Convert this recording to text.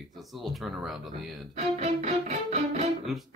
It's a little turnaround on the end. Oops.